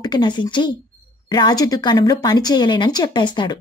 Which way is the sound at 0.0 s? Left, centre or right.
Centre.